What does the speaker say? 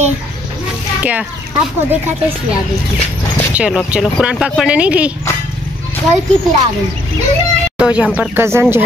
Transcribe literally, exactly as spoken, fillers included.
क्या? आपको देखा था इसलिए आ गई थी। चलो अब चलो, कुरान पाक पढ़ने नहीं गई? गई थी फिर आ गई। तो यहाँ पर कज़न जो।